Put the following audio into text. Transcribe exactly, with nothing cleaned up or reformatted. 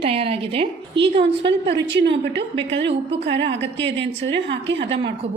ತಯಾರಾಗಿದೆ. ಈಗ ಒಂದು ಸ್ವಲ್ಪ ರುಚಿ ನೋಡ್ಬಿಟ್ಟು ಬೇಕಾದರೆ ಉಪ್ಪು ಖಾರ ಅಗತ್ಯ ಇದೆ ಅನ್ಸಿದ್ರೆ ಹಾಕಿ ಹದ ಮಾಡ್ಕೋಬೋದು.